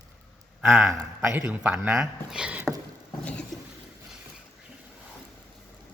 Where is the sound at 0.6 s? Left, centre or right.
Centre.